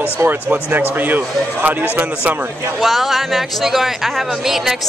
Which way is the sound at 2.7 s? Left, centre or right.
Centre.